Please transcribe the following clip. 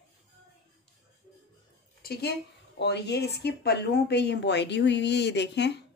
ठीक है। और ये इसके पल्लुओं पे ये एम्ब्रॉयडरी हुई हुई है, ये देखें।